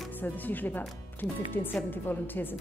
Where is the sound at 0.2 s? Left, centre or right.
Left.